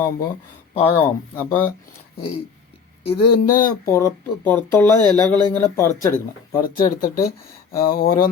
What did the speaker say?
ആകുമ്പോൾ പാകമാകും. അപ്പോൾ ഇതിന്റെ പുറത്തുള്ള ഇലകളിങ്ങനെ പറിച്ചെടുക്കണം. പറിച്ചെടുത്തിട്ട് ഓരോ.